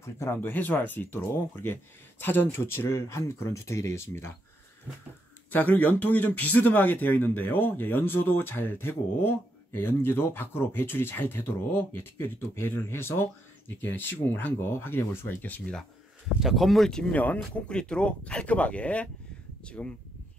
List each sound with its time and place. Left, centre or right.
0.0 s speech: left
0.4 s a man's voice: left
5.5 s a man's voice: left
16.3 s speech: centre
17.1 s speech: left
17.4 s speech: centre